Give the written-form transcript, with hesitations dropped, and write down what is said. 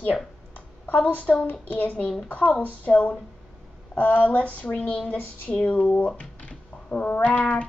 Here. Cobblestone is named cobblestone. Let's rename this to crack.